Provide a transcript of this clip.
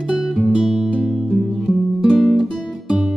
(no speech)